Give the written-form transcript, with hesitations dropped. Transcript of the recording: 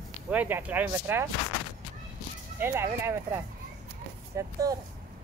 وين قاعد تلعبين بتراك؟ العب العب بتراك. شطورة.